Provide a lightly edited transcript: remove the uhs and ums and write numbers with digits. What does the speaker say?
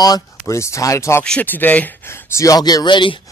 On, but it's time to talk shit today. So y'all get ready.